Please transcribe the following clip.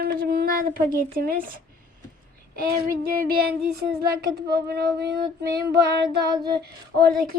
Bunlar da paketimiz. Eğer videoyu beğendiyseniz like atıp abone olmayı unutmayın. Bu arada az oradaki